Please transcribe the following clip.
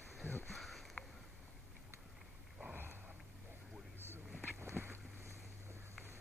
Yep.